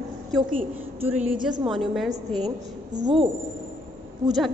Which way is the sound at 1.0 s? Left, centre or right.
Centre.